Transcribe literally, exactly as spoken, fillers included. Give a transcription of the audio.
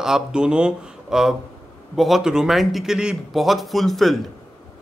आप दोनों बहुत रोमांटिकली बहुत फुलफिल्ड।